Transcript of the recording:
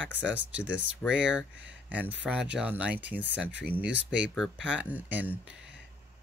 Access to this rare and fragile 19th century newspaper patent and